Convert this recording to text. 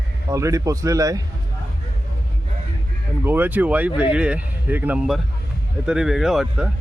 Already पोचलेला आहे, पण गोव्याची वाईब वेगळी आहे, एक नंबर. हे तरी वेगळं वाटतं.